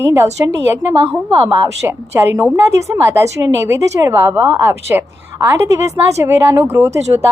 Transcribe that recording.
નવચંડી યજ્ઞમાં હોમવામાં આવશે, જ્યારે નોમના દિવસે માતાજીને નૈવેદ્ય ચડવામાં આવશે. 8 દિવસના ઝવેરાનો ગ્રોથ જોતા.